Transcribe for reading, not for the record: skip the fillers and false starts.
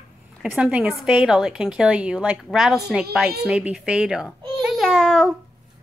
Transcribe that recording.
If something is fatal, it can kill you. Like rattlesnake bites may be fatal. Hello.